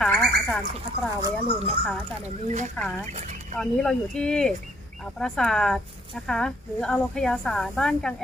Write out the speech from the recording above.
อาจารย์สุภัตราวยรุณนะคะ อาจารย์แอนนี่นะคะ ตอนนี้เราอยู่ที่ ปราสาทนะคะ หรืออโลคยาศาสตร์บ้านกัง